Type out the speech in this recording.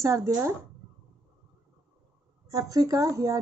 Are there. Africa, here.